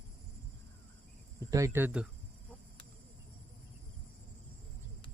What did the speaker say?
ఇటు ఇటు వద్దు.